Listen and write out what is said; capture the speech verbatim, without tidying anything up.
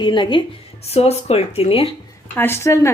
ಕ್ಲೀನಾಗಿ ಸೋಸ್ಕೊಳ್ತೀನಿ. ಅಷ್ಟರಲ್ಲಿ.